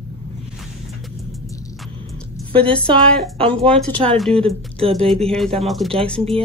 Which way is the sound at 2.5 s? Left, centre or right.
Centre.